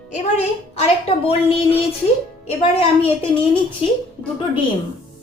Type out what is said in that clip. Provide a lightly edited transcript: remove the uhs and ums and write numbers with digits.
এবারে আরেকটা বোল নিয়ে নিয়েছি। এবারে আমি এতে নিয়ে নিচ্ছি দুটো ডিম।